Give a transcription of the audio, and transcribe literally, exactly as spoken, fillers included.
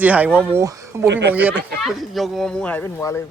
สิให้หัวหมูบ่มีหมองเฮ็ดยกหัวหมูให้เป็นหัวเลย